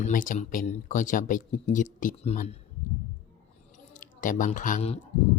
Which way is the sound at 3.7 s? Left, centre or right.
Left.